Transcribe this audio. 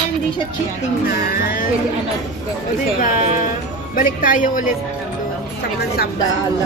Hindi siya cheap tingnan. Pwede ano, O, diba? Balik tayo ulit doon sa Mansabdal.